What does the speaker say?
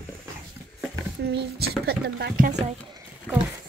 Let me just put them back as I go.